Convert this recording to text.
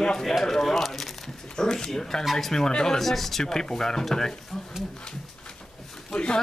Kind of makes me want to build it since two people got them today. Oh,